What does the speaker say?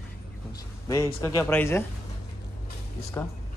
भैया इसका क्या प्राइस है? इसका?